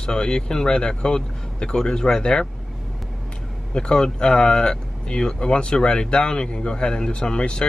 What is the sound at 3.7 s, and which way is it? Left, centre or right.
Speech, left.